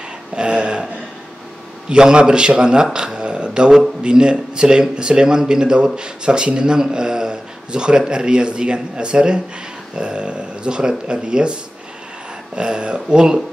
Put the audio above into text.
Яңа бер чыганак Давыт бине Сөләйман бине Давыт Саксининың Зухрат әр-Рияз дигән әсәре. Зухрат әр-Рияз ул.